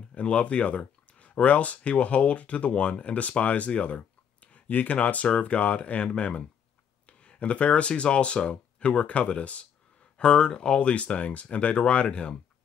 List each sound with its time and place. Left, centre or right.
0.1 s speech: left